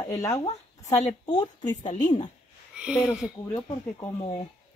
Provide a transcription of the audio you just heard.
El agua sale pura cristalina, pero se cubrió porque como